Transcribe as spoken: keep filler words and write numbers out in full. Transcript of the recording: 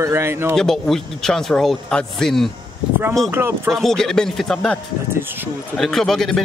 Right now. Yeah, but we transfer out as in from a club, from who get the benefits of that? That is true. And the club will get the benefit.